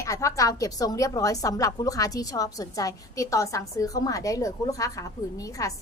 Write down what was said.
อัดผ้ากาวเก็บทรงเรียบร้อยสำหรับคุณลูกค้าที่ชอบสนใจ ติดต่อสั่งซื้อเข้ามาได้เลยคุณลูกค้าขาผืนนี้ค่ะ